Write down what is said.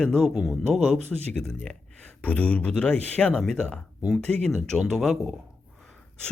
넣어보면 녹아 없어지거든요. 부들부들하게 희한합니다. 뭉태기는 쫀득하고.